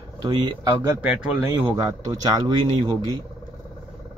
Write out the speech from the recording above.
तो ये अगर पेट्रोल नहीं होगा तो चालू ही नहीं होगी।